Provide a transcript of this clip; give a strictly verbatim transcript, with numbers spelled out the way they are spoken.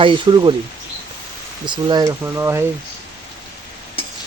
খাই শুরু করি। বিসমিল্লাহির রহমানির রহিম।